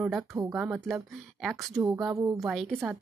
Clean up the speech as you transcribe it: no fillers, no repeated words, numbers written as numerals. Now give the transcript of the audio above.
Product होगा, मतलब x जो होगा वो y के साथ।